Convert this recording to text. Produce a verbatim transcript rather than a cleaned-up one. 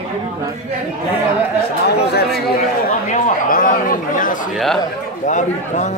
Alles heb je. Ja? Babi.